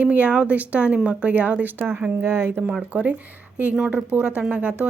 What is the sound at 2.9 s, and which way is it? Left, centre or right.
Speech, right.